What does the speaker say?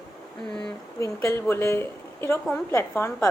Winkel বলে এরকম platform.